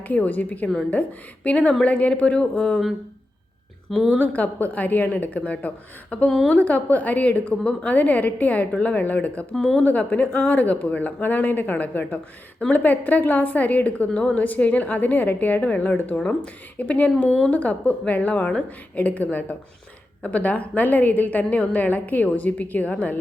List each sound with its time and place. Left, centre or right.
0.1 s a woman's voice: left
4.2 s a woman's voice: left
9.6 s speech: centre
9.8 s a woman's voice: left